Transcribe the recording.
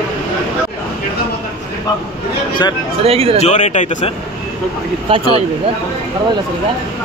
Sir sir ಹೇಗಿದ್ದೀರಾ? ಜೋರ್ rate ಆಯ್ತಾ ಸರ್? ಫ್ರಾಕ್ಚರ್ ಆಗಿದೆ ಸರ್, ಪರವಾಗಿಲ್ಲ ಸರ್ ಈಗ.